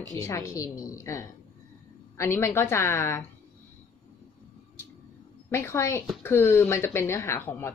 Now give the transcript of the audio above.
วิชาเคมี อันนี้มันก็จะ ไม่ค่อย คือมันจะเป็นเนื้อหาของม.